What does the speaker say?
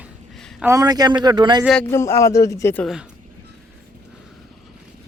আমার মনে হয় কি আপনি করে ডোনাই যে একদম আমাদের ওদিক যেত।